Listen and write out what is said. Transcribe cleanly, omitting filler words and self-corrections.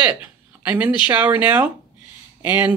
I'm in the shower now, and